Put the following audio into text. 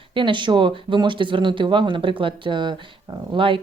Те, на що ви можете звернути увагу, наприклад, лайк.